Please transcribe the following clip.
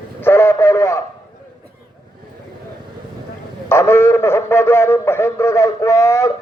चला पैलवान, अमीर मोहम्मद आणि महेंद्र गायकवाड.